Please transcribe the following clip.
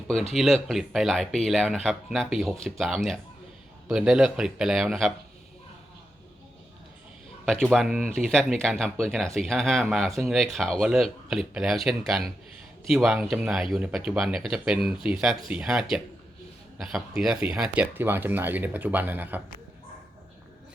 ปืนที่เลิกผลิตไปหลายปีแล้วนะครับ หน้าปี 63 เนี่ย ปืนได้เลิกผลิตไปแล้วนะครับ ปัจจุบัน CZ มีการทำปืนขนาด 455 มา ซึ่งได้ข่าวว่าเลิกผลิตไปแล้วเช่นกัน ที่วางจำหน่ายอยู่ในปัจจุบันเนี่ยก็จะเป็น CZ 457 นะครับ CZ 457 ที่วางจำหน่ายอยู่ในปัจจุบันนะครับ